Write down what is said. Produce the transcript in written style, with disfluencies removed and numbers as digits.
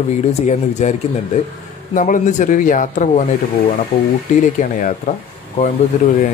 Video ചെയ്യാമെന്ന് വിചാരിക്കുന്നുണ്ട്. നമ്മളിന്ന് ചെറിയൊരു യാത്ര പോകാനായിട്ട് പോവുകയാണ്. അപ്പോൾ ഊട്ടിയിലേക്കാണ് യാത്ര. കോയമ്പത്തൂർ വഴിയാണ്.